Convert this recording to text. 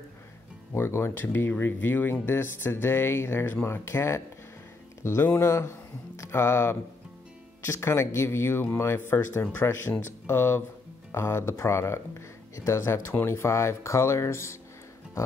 We're going to be reviewing this today. There's my cat, Luna. Just kind of give you my first impressions of the product. It does have 25 colors.